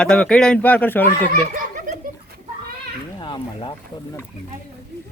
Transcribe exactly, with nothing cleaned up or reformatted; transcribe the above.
આ તમે કઈડાઈને પાર કરશો હરણ કોક દે. આમાં લાગતો જ નથી.